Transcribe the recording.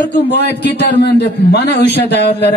Bir kun boyib ketarman deb mana o'sha davrlar.